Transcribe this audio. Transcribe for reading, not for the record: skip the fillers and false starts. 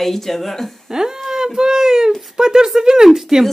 Aici, da. A, păi, poate or să vină între timp.